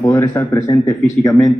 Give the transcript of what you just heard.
Poder estar presente físicamente.